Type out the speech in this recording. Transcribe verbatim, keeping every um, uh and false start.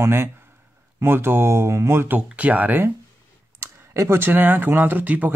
Molto molto chiare. E poi ce n'è anche un altro tipo che